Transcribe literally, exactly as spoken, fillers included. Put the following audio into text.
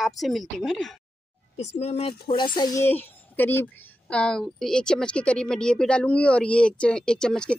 आपसे मिलती हूँ, है ना। इसमें मैं थोड़ा सा ये करीब एक चम्मच के करीब मैं D A P डालूंगी और ये एक एक चम्मच के।